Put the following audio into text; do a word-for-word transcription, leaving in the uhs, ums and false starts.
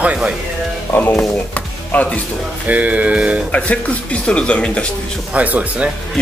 はいはい。あのアーティスト。へー。あ、セックスピストルズはみんな知ってるでしょ。はい、そうですね。